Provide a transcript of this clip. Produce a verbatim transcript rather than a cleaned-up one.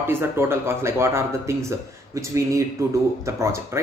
Is the total cost, like what are the things which we need to do the project, right?